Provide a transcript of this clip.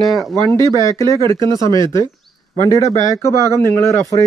പിന്നെ വണ്ടി ബാക്കിലേക്ക് എടുക്കുന്ന സമയത്ത് വണ്ടിയുടെ ബാക്ക് ഭാഗം നിങ്ങൾ റെഫർ.